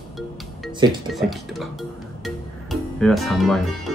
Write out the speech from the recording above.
席とか。席とか。それは3万円。